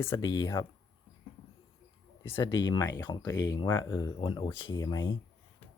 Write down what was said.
ฤษฎีครับ ทฤษฎีใหม่ของตัวเองว่าเออมันโอเคไหม